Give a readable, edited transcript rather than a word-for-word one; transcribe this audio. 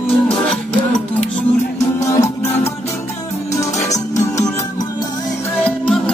Katong su rindu mo baku dapa deng gandong. Seng tunggu lama lai, aer mata.